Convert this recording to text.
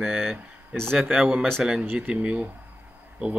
إزاي تقوم مثلا GT mu.